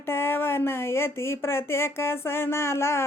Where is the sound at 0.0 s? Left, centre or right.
Left.